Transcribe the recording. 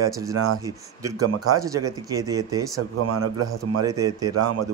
अचरज नाहि। दुर्गम काज जगत के जेते, सुगम अनुग्रह तुम्हारे तेते। राम।